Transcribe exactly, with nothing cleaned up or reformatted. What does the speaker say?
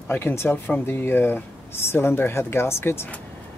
I can tell from the uh, cylinder head gasket.